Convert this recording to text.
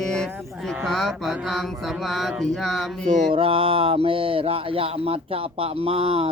Sikkhāpadaṃ samādiyāmi. Surāmerayamajjapamādaṭṭhānā